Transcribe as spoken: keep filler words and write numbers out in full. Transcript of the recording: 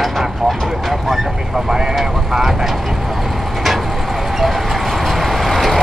หนักของขึ้นแล้วพอจะเป็นผ้าใบแล้วก็ทาแต่งชิ้น